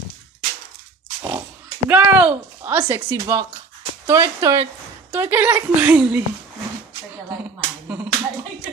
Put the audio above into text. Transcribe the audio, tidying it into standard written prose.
Go! Oh, sexy back. Twerk, twerk. Twerk like Miley. Twerk like Miley.